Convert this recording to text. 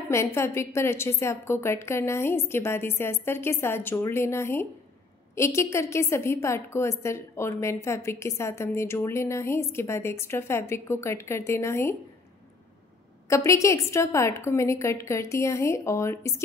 Main fabric पर अच्छे से आपको कट करना है। इसके बाद इसे अस्तर के साथ जोड़ लेना है। एक एक करके सभी पार्ट को अस्तर और मेन फैब्रिक के साथ हमने जोड़ लेना है। इसके बाद एक्स्ट्रा फैब्रिक को कट कर देना है। कपड़े के एक्स्ट्रा पार्ट को मैंने कट कर दिया है और इसके